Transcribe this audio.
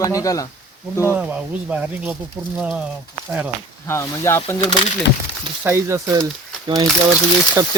निघाला. पूर्ण ऊस बाहेर निघाला, तो पूर्ण तयार झाला. हा, म्हणजे आपण जर बघितले, साईज असेल किंवा ह्याच्यावरचं जे स्ट्रक्चर.